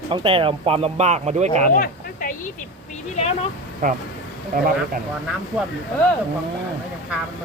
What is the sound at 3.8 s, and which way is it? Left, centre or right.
Speech, right.